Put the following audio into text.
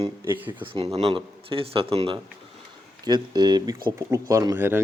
Eksi kısmından alıp tesisatında bir kopukluk var mı? Herhangi